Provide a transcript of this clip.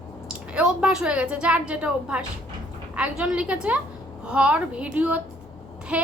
অভ্যাস হয়ে গেছে, যার যেটা অভ্যাস। একজন লিখেছে হর ভিডিও।